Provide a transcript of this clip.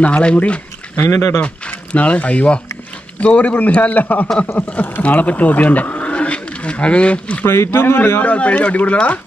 നാളെ കൂടി എങ്ങനെയുണ്ട്? നാളെ അയ്യോ സോറി ഞാനല്ല. നാളെ ഇപ്പൊ ടോബിയോന്റെ പ്ലേറ്റ് ഒന്നും ഇല്ല. അടിപൊളിയാ.